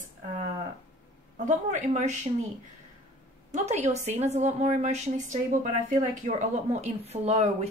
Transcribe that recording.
A lot more emotionally, not that you're seen as a lot more emotionally stable, but I feel like you're a lot more in flow with